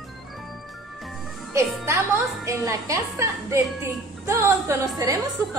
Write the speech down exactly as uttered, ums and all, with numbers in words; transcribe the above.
Estamos en la casa de TikTok. Conoceremos su